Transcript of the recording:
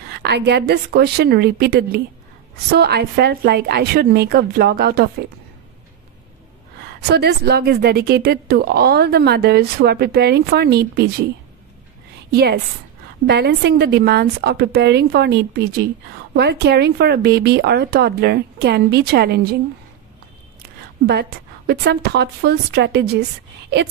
I get this question repeatedly, so I felt like I should make a vlog out of it. So this vlog is dedicated to all the mothers who are preparing for NEET PG. Yes, balancing the demands of preparing for NEET PG while caring for a baby or a toddler can be challenging. But with some thoughtful strategies, it's